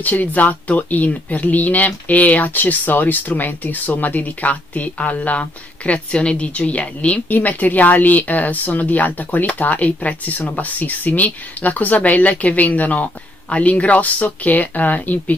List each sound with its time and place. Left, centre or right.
0.0 s speech: left